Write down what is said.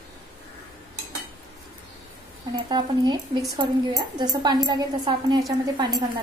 आणि आता आपण हे मिक्स करून घेऊया. जसं पाणी लागेल तसं आपण ह्याच्यामध्ये पाणी घालणार.